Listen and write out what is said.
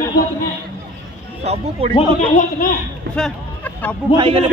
ସବୁ ପୋଡ଼ି ସବୁ ଖାଇଗଲେ।